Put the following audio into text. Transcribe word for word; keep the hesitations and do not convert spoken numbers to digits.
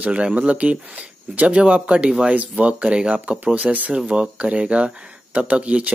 चल रहा है। मतलब कि जब जब आपका डिवाइस वर्क करेगा, आपका प्रोसेसर वर्क करेगा, तब तक ये।